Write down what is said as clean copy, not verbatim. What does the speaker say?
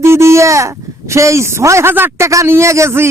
দিয়ে সেই 6000 টাকা নিয়ে গেছি।